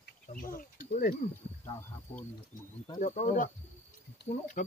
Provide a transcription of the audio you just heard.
Ulit. Sa hapon na magbuntag. Ya, kaon da. Puno.